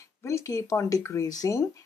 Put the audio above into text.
will keep on decreasing.